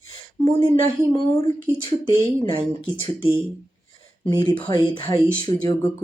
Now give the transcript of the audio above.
মনে নাহি মোর কিছুতেই নাই কিছুতে, নির্ভয়ে ধাই সুযোগ।